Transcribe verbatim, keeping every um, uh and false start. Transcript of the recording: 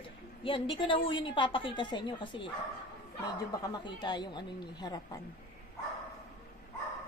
Yan, hindi ko na ho yun ipapakita sa inyo kasi medyo baka makita yung ano ni harapan.